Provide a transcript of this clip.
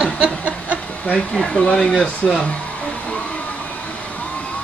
Thank you for letting us.